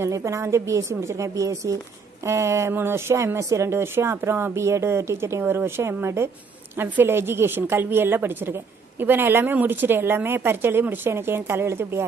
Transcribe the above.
இப்போ நான் வந்து பிஎஸ்சி முடிச்சிருக்கேன். பிஎஸ்சி 3 வருஷம், எம்எஸ்சி 2 வருஷம், அப்புறம் BEd teacher training 1 வருஷம், MEd MPhil education கல்வியெல்லாம் படிச்சிருக்கேன். இப்போ நான் எல்லாமே முடிச்சிட்டேன். எல்லாமே பரீட்சை எழுதி முடிச்சிட்டேன். எனக்கு என் தலையெழுத்து இப்படி.